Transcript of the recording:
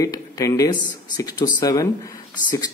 8, 10 days, 6 to 7, 6.